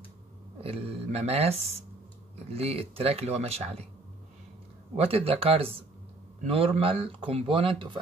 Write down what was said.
المماس لل track اللي هو ماشي عليه. What is the car's normal component of